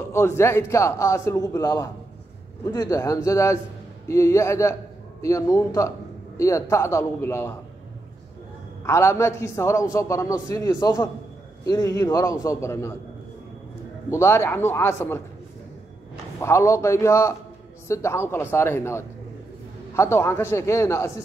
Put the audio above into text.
Oo zaa'id ka ah asi lagu bilaabaha. Ujeeda hamzadaas iyo ya-da iyo nuunta iyo ta'da lagu bilaabaha. Calaamaadkiisa hore un soo baranno, siin iyo sawfa inay yihiin hore un soo barano. Mudaarica noocaasa marka waxaa loo qaybihaa saddexaan u kala saarahaynaa. Hadda waxaan ka sheekeynaynaa asi.